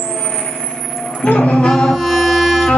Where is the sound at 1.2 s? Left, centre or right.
Left.